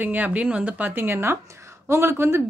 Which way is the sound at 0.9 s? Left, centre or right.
Right.